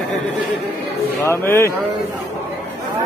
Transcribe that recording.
Mami.